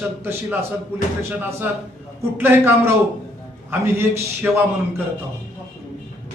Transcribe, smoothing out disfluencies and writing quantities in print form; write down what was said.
तहसील असेल, police station असेल, कुठलंही काम राहू, आम्ही ही एक सेवा म्हणून करत आहोत.